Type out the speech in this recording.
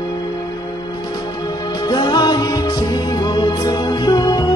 大地を強。